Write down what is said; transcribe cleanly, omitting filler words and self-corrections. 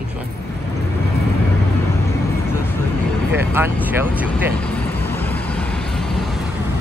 这是纽约安桥酒店。